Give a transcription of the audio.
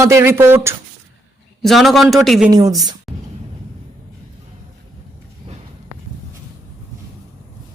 Report, Janakantha TV news.